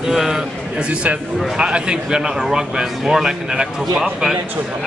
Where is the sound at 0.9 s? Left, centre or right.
Right.